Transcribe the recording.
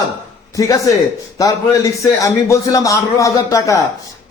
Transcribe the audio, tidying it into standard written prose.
ঠিক আছে। তারপরে লিখছে, আমি বলছিলাম 18,000 টাকা।